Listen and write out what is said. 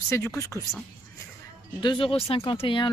C'est du couscous. Hein. 2,51 €